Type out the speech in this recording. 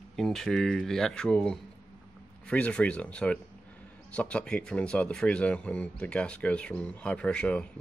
into the actual Freezr. So it sucks up heat from inside the freezer when the gas goes from high pressure,